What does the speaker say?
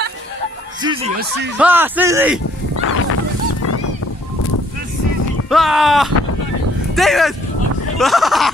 Susie, oh Susie. Ah, Susie! Susie. Ah! David!